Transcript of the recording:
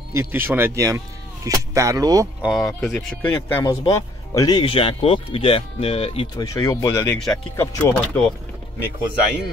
Itt is van egy ilyen kis tárló a középső könyöktámaszba. A légzsákok, ugye itt is a jobb oldal légzsák kikapcsolható, méghozzá innen.